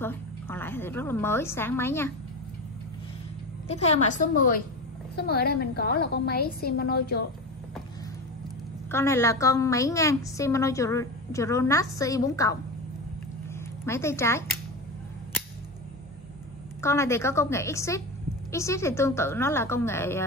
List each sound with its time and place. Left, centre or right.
0.0 s a woman's voice: centre
3.6 s a woman's voice: centre
8.9 s a woman's voice: centre
13.8 s a woman's voice: centre
16.8 s a woman's voice: centre